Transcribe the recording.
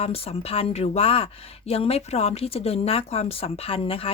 ามสัมพันธ์หรือว่ายังไม่พร้อมที่จะเดินหน้าความสัมพันธ์นะคะ